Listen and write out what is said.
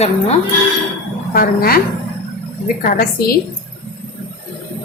பாருங்கள், இது கடைசி.